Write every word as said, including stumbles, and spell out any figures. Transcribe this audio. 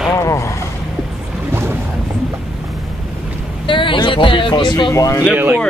Oh. Probably for sweet wine. Yeah, like.